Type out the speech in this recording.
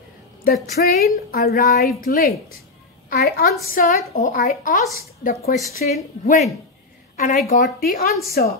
The train arrived late. I answered or I asked the question when, and I got the answer.